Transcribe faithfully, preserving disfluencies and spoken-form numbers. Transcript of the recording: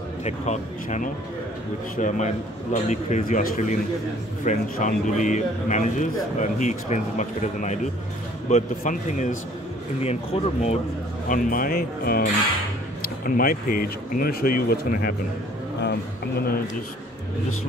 Tech Talk channel, which uh, my lovely crazy Australian friend Sean Dooley manages, and he explains it much better than I do. But the fun thing is, in the encoder mode on my um, on my page, I'm gonna show you what's gonna happen. Um, I'm gonna just just.